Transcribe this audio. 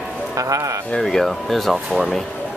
Haha. There we go. There's all four of me.